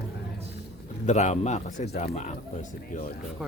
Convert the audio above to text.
Drama, kasi drama actor si Piolo.